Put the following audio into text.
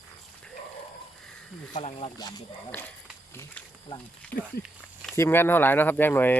ฝรั่งลักยามเป็นแล้ว ฝรั่ง ทีมงานเท่าไหร่นะครับอย่างหน่อย